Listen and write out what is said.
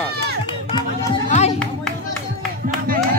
Ay.